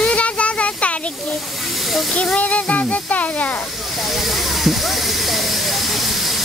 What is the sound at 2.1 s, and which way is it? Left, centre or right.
Speech, left.